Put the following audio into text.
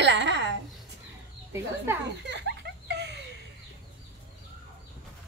¿Te gusta?